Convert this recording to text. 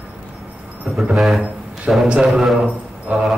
ಅದು ಬಿಟ್ಟರೆ ಶರಣ್ ಸರ್.